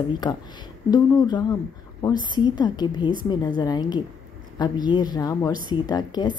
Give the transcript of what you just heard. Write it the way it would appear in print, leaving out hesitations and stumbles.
सविका दोनों राम और सीता के भेष में नजर आएंगे। अब ये राम और सीता कैसे